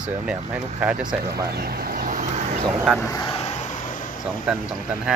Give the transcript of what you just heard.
เสริมแหนบให้ลูกค้าจะใส่ประมาณ 2 ตัน 2 ตัน 2 ตัน